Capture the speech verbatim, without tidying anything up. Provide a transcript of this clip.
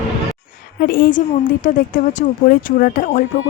আর এই যে মন্দিরটা দেখতে পাচ্ছ, উপরে চূড়াটা অল্প।